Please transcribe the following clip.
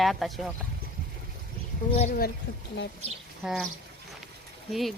आताशी हो का? वर वर फुटलं. हा, ही.